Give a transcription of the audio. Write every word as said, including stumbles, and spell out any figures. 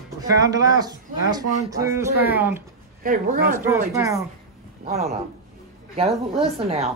We found the last, last one clue is found. Okay, we're gonna Last clue is probably just, found. I don't know. Gotta listen now.